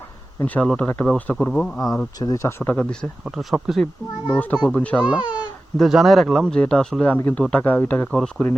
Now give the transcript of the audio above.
ইনশাআল্লাহ ওটার একটা ব্যবস্থা করব। আর হচ্ছে যে 400 টাকা দিছে ওটার সব কিছুই ব্যবস্থা করবো ইনশাআল্লাহ। কিন্তু জানাই রাখলাম যে এটা আসলে আমি কিন্তু ওই টাকা খরচ করিনি।